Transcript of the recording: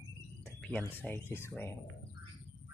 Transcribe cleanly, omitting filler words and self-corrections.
ตะเพียนไซส์สวยๆครับ